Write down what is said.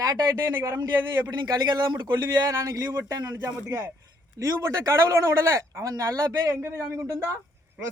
Late ஆகிட்டு இன்னைக்கு வர முடியாது, எப்படி நீ கலிகால தான் போட்டு கொல்லுவியா, நான் இன்னைக்கு லீவ் போட்டேன்னு நினச்சா பார்த்துக்க. லீவ் போட்டு கடவுள் ஒன்று விடலை. அவன் நல்லா போய் எங்கே போய் சாமி கொண்டு வந்தான்?